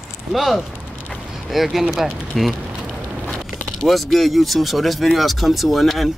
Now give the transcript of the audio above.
Love. Eric, get in the back. What's good, YouTube? So this video has come to an end.